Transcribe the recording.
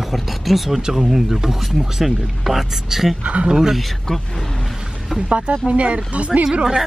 Явахаар дотор нь сууж байгаа хүн ингээ бөхс мөхсөө ингээ базчих юм. Өөр ирэхгүй. Базаад миний арь тус нэмэр.